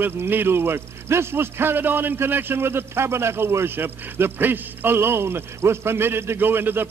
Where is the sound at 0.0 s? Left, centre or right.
Right.